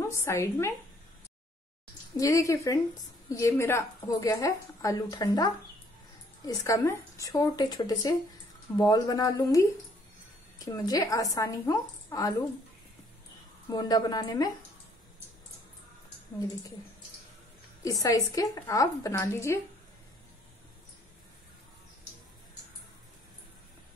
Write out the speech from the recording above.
Side में। ये देखिए फ्रेंड्स, ये मेरा हो गया है आलू ठंडा। इसका मैं छोटे छोटे से बॉल बना लूंगी कि मुझे आसानी हो आलू बोंडा बनाने में। ये देखिए, इस साइज के आप बना लीजिए।